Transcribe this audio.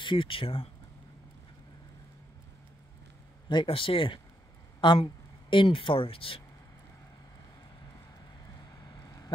Future, like I say, I'm in for it.